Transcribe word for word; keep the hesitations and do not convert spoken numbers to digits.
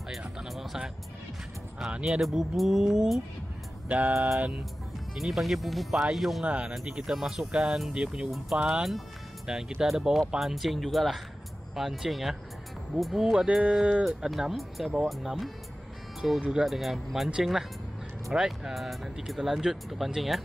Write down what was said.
Ayah, tak nak sangat. Ha, ni ada bubu dan ini panggil bubu payung lah. Nanti kita masukkan dia punya umpan dan kita ada bawa pancing jugalah. Pancing ah. Bubu ada enam, saya bawa enam. So juga dengan mancing lah. Alright, uh, nanti kita lanjut untuk pancing ya.